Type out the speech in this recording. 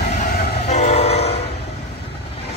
(no speech)